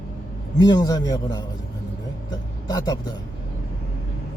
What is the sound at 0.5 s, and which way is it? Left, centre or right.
Speech, centre.